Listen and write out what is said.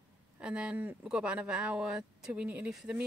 And then we've got about another hour till we need to leave for the